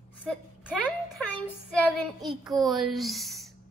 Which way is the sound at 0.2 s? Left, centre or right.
Centre.